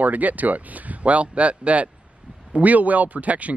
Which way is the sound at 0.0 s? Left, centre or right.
Right.